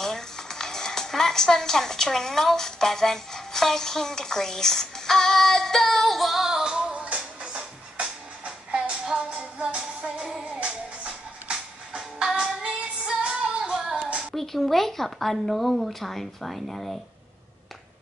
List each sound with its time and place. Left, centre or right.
0.0 s speech: centre
6.1 s child singing: centre
6.4 s music: centre
6.9 s music: right
10.1 s music: centre
14.3 s a woman's voice: centre